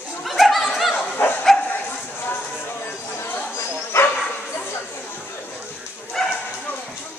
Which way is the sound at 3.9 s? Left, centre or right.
Left.